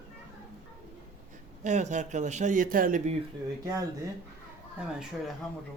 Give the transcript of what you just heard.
Evet arkadaşlar, yeterli büyüklüğü geldi. Hemen şöyle hamurumu